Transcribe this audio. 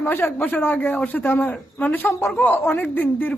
মাস 1 বছর আগে ওর সাথে আমার মানে সম্পর্ক অনেক দিন দীর্ঘ।